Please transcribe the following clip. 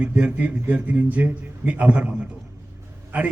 विद्यार्थी विद्यार्थिनींचे मी आभार मानतो. आणि.